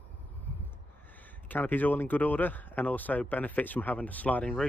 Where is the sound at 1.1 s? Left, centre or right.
Centre.